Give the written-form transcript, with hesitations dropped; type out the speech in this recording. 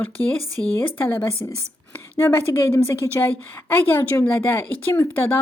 Ki, siz tələbəsiniz. Növbəti qeydimizə keçək. Əgər cümlədə iki mübtəda